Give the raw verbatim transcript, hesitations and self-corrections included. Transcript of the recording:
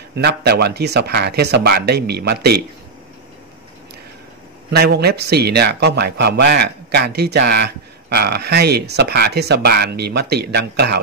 นับแต่วันที่สภาเทศบาลได้มีมติ ในวงเล็บสี่เนี่ยก็หมายความว่าการที่จะ ให้สภาเทศบาลมีมติดังกล่าว